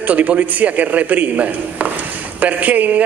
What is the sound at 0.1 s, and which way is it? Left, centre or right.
A man's voice, right.